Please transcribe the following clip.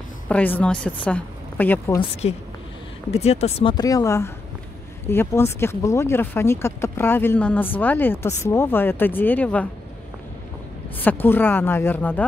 Произносится по-японски. Где-то смотрела японских блогеров, они как-то правильно назвали это слово, это дерево. Сакура, наверное, да?